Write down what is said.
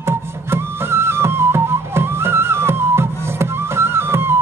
(no speech)